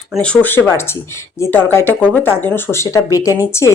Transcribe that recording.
মানে সর্ষে বাটছি, যে তরকারিটা করবো তার জন্য সর্ষেটা বেটে নিচ্ছি।